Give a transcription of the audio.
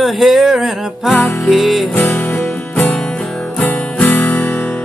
Hair in her pocket.